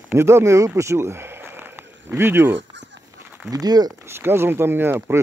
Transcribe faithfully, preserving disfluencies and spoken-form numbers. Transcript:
Недавно я выпустил видео, где сказано там у меня про.